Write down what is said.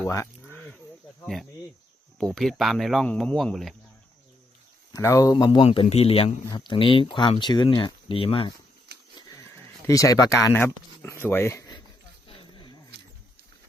ฮะ เนี่ย ปลูกพีชปาล์มในร่องมะม่วงไปเลย แล้วมะม่วงเป็นพี่เลี้ยงนะครับ ตรงนี้ความชื้นเนี่ยดีมาก ที่ชัยปราการนะครับ สวย